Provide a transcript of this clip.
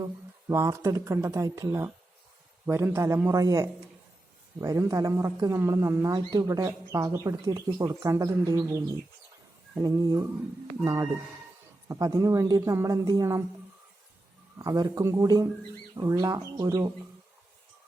വാർത്തെടുക്കേണ്ടതായിട്ടുള്ള വരും തലമുറക്ക് നമ്മൾ നന്നായിട്ട് ഇവിടെ പാകപ്പെടുത്തിയൊരുക്കി കൊടുക്കേണ്ടതുണ്ട് ഈ ഭൂമി അല്ലെങ്കിൽ ഈ നാട്. അപ്പം അതിന് വേണ്ടിയിട്ട് നമ്മൾ എന്ത് ചെയ്യണം? അവർക്കും കൂടി ഉള്ള ഒരു.